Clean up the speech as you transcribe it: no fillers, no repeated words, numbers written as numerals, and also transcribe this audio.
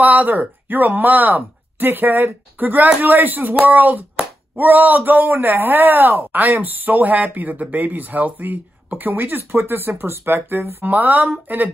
Father. You're a mom, dickhead. Congratulations, world. We're all going to hell. I am so happy that the baby's healthy, but can we just put this in perspective? Mom and a